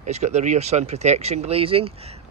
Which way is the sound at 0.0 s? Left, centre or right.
Right.